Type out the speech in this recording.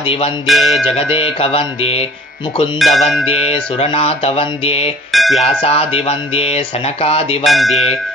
वन्द्ये जगदेकवन्द्ये मुकुन्दवन्द्ये सुरनाथवन्द्ये व्यासादिवन्द्ये सनकादिवन्द्ये।